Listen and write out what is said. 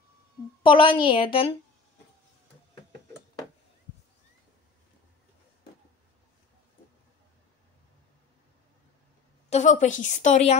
Polonie 1. TVP Historia.